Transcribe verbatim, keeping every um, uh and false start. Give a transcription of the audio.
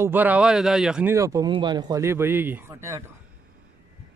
اوبه راواله، دا یخني ده، په مونږ باندې خولې بهیږي.